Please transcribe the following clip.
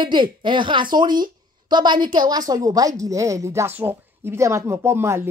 Lédè ẹ̀ ha sórí. Tó bá ní kẹ́ ẹ wá sọ Yorùbá ìjìnlẹ̀, ẹ̀ lè dá sọ ibi tẹ́ ẹ máa ti mọ̀ pọ́ máa lè.